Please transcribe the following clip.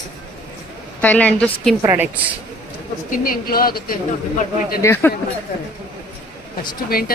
ಥೈಲ್ಯಾಂಡ್ದು skin products. Skin ಹೆಂಗ್ glow ಆಗುತ್ತೆ ಅಂತ ಡಿಪಾರ್ಟ್ಮೆಂಟ್ ಅಷ್ಟು ಮೇಂಟೈನ್.